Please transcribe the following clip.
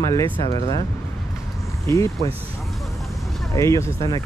Maleza, ¿verdad? Y pues ellos están aquí.